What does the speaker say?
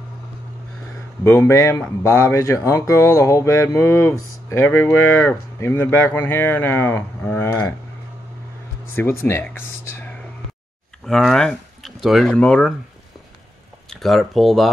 Boom, bam, Bob is your uncle. The whole bed moves everywhere. Even the back one here now. All right. See what's next. All right. So here's your motor. Got it pulled off.